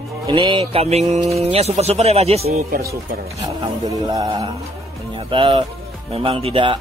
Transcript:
Ini kambingnya super-super ya Pak Jis? Super-super. Alhamdulillah. Ternyata memang tidak